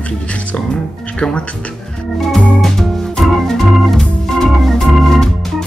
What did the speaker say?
Frigideri țaună și cam atât.